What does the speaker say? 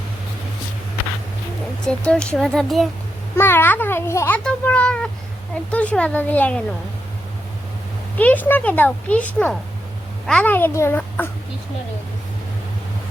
যে তুলসী পাতা দিয়ে মা রাধা এত বড় তুলসী পাতা দিলে কেন? কৃষ্ণকে দাও, কৃষ্ণ, রাধাকে দিও না। কৃষ্ণ।